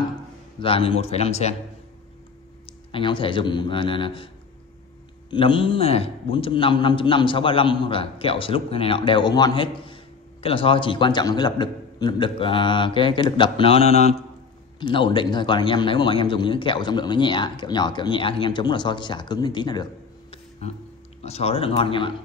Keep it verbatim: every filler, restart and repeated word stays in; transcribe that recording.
Dài mười một phẩy năm xăng ti mét. Anh em có thể dùng à, nấm này, bốn chấm năm, năm chấm năm, sáu ba lăm hoặc là kẹo slug cái này nọ đều ngon hết. Cái lò xo chỉ quan trọng là cái lập đực, lập đực cái cái đực đập nó nó nó nó ổn định thôi. Còn anh em nếu mà anh em dùng những kẹo trọng lượng nó nhẹ, kẹo nhỏ kẹo nhẹ thì anh em chống lò xo xả cứng lên tí là được. Đó. Lò xo rất là ngon anh em ạ.